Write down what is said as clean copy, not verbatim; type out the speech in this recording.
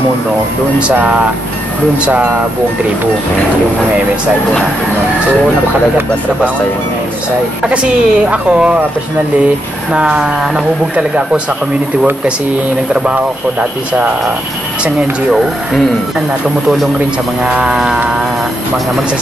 Muno doon sa buong tribo, yung mga MSI po natin nun. So, hindi po talaga basta-basta yung mga MSI. Kasi ako, personally, na nahubog talaga ako sa community work kasi nagtrabaho ako dati sa isang NGO na tumutulong rin sa mga.